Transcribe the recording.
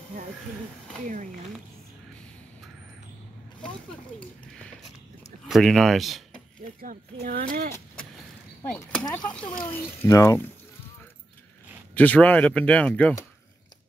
Has some experience. Perfectly. Pretty nice. You're comfy on it? Wait, can I pop the wheelie? No. Just ride up and down. Go.